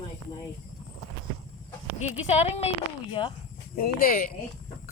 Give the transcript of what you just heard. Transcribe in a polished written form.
Gigisaring may luya. Hindi.